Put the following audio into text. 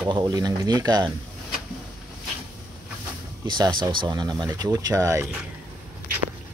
Kuha uli ng ginikan. Isasawsaw na naman ni Chuchay.